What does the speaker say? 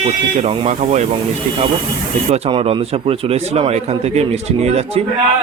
প্রত্যেককে রং মাখাবো এবং মিষ্টি খাবো। দেখতে পাচ্ছ আমরা রন্ধেশ্বরপুরে চলে এসেছিলাম আর এখান থেকে মিষ্টি নিয়ে যাচ্ছি।